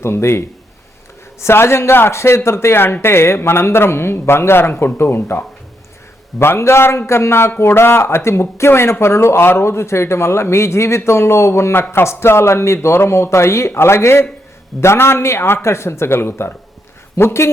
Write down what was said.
సహజంగా అక్షయ తృతీయ అంటే మనందరం బంగారం కొంటూ ఉంటాం. బంగారం కన్నా కూడా అతి ముఖ్యమైన పనులు ఆ రోజు చేయటం వల్ల మీ జీవితంలో ఉన్న కష్టాలన్నీ దూరం అవుతాయి. అలాగే ధనాన్ని ఆకర్షించగలుగుతారు. ముఖ్యంగా.